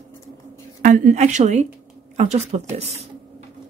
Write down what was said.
And actually, I'll just put this.